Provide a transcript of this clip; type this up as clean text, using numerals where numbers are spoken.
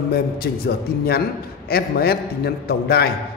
Mềm chỉnh sửa tin nhắn SMS, tin nhắn tổng đài.